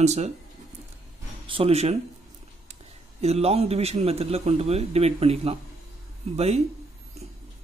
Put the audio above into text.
Answer solution. இது long division மெத்தடில் கொண்டு போய் டிவைட் பண்ணிக்கலாம். பை.